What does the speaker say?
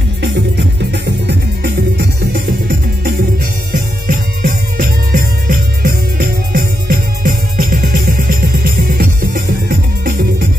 (no speech)